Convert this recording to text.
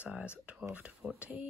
Size 12 to 14.